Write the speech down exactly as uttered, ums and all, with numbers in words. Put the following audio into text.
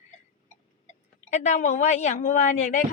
ไอ้ตังบอกว่าอหย่างเมื่อวานอยากได้